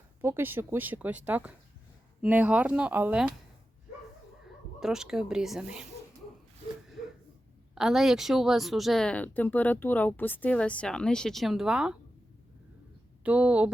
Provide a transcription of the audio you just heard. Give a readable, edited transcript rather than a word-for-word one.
Поки що кущик ось так негарно, але трошки обрізаний. Але якщо у вас вже температура опустилася нижче, ніж 2, то